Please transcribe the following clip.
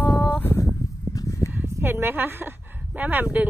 เห็นไหมคะ แม่แหม่มดึง